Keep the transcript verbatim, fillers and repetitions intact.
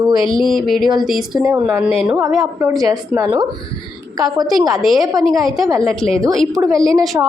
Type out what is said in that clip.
వెళ్ళి వీడియోలు తీస్తూనే ఉన్నాను నేను, అవి అప్లోడ్ చేస్తున్నాను. కాకపోతే ఇంక అదే పనిగా అయితే వెళ్ళట్లేదు. ఇప్పుడు వెళ్ళిన షాప్.